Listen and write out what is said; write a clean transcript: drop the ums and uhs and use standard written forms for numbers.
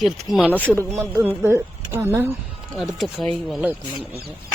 மனசு இருக்க மாட்டேங்குது. ஆனால் அடுத்த காய் வளரணுங்க.